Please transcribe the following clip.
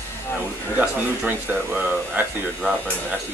And we got some new drinks that actually are dropping actually.